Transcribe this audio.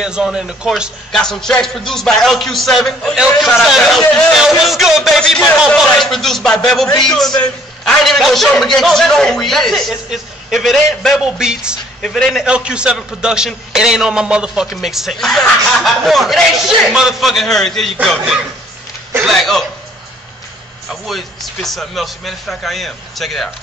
On it, and of course, got some tracks produced by LQ7. LQ7. Shout out to LQ7. What's good, baby? My tracks produced by Bevel Beats. I ain't even gonna show him again because you know who he is. If it ain't Bevel Beats, if it ain't the LQ7 production, it ain't on my motherfucking mixtape. It ain't shit. Motherfucking heard. There you go, nigga. Black up. I would spit something else. Matter of fact, I am. Check it out.